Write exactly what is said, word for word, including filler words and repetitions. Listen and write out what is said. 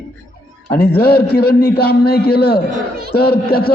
आणि जर किरणनी काम नाही केलं तर त्याचं.